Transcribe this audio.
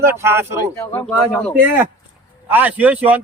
ઠાસરું. શાંતિ. આ શું શાંતિ?